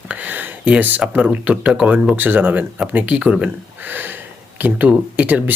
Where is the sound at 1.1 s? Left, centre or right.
Centre.